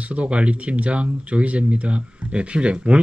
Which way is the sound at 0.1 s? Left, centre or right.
Right.